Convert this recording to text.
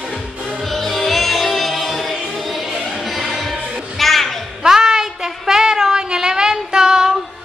Bye, te espero en el evento.